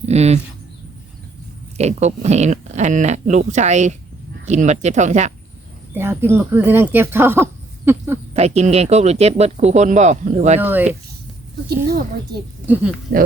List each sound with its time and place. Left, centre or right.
0.0 s speech: right
1.8 s speech: right
5.9 s speech: centre
8.3 s speech: right
10.6 s speech: centre
11.9 s a woman's voice: right
12.6 s speech: centre
13.1 s a woman's voice: right